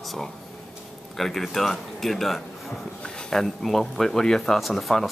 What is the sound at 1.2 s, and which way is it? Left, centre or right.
A man's voice, centre.